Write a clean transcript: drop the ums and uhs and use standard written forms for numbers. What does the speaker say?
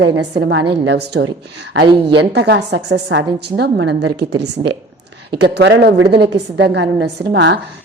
అయిన సినిమానే love story. అది ఎంతగా సక్సెస్ సాధించిందో మనందరికీ తెలిసిందే. ఇక త్వరలో విడుదలకి సిద్ధంగానున్న సినిమా.